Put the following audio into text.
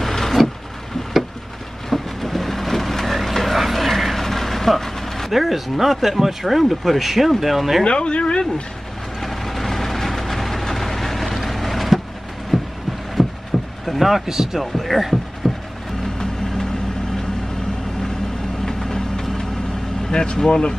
Huh. There is not that much room to put a shim down there. No, there isn't. The nock is still there. That's one of